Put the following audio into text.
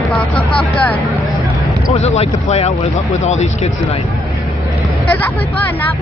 So it felt good. What was it like to play out with all these kids tonight? It was definitely fun not